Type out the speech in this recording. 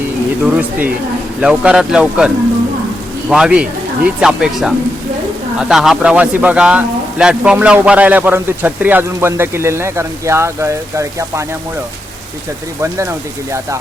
ही दुरुस्ती लवकरात लवकर व्हावी हीच अपेक्षा. आता हा प्रवासी बघा प्लॅटफॉर्मला उभा राहिला, परंतु छत्री अजून बंद केलेली नाही, कारण की या गळक्या पाण्यामुळं ती छत्री बंद नव्हती केली. आता.